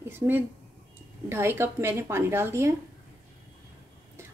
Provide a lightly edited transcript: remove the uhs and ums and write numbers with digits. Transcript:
इसमें 2.5 कप मैंने पानी डाल दिया।